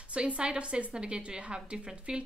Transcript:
So inside of SalesNavigator you have different filters.